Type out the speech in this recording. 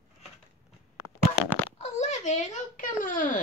What? 11? Oh, come on.